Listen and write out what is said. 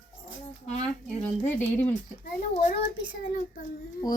இதில் வந்து dairy milk. அதில் ஒரு ஒரு பீஸாக தானே வைப்பாங்க.